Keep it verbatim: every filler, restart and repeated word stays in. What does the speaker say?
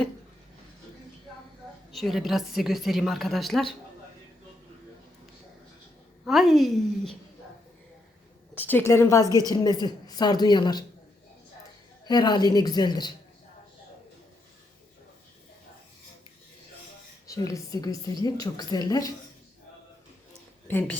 Şöyle biraz size göstereyim arkadaşlar. Ay! Çiçeklerin vazgeçilmezi sardunyalar. Her haline güzeldir. Şöyle size göstereyim. Çok güzeller. Pembiş.